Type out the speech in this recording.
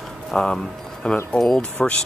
I'm an old first